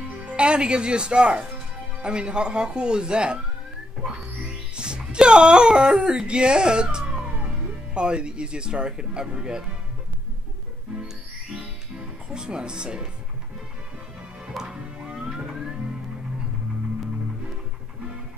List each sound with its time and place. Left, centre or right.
0.2 s speech: right
4.7 s speech: right
7.2 s speech: right
11.5 s music: right
14.6 s music: right